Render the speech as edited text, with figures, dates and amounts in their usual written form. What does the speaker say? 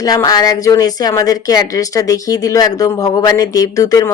আর একজন এসে আমাদেরকে অ্যাড্রেসটা দেখিয়ে দিল, একদম ভগবানের দেবদূতের।